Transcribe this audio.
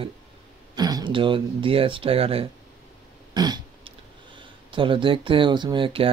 जो दिया स्टिकर है। चलो देखते हैं उसमें क्या।